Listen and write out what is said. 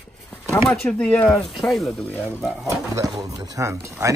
How much of the trailer do we have? About half? That will the ton.